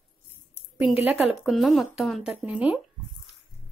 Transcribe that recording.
పిండిలా కలుపుకుందాం మొత్తం అంతటిని.